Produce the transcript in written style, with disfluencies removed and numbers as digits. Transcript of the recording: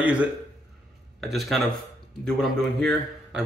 Use it. I just kind of do what I'm doing here. I